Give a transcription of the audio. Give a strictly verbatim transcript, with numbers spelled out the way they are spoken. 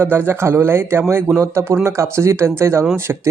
दर्जा खालावला आहे. त्यामुळे गुणवत्तापूर्ण कापसाची टंचाई जाणवू शकते.